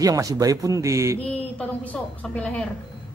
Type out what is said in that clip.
Yang masih bayi pun ditodong pisau sampai leher.